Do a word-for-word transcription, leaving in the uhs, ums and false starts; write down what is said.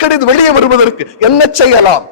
வெளியே வருவதற்கு என்ன செய்யலாம்?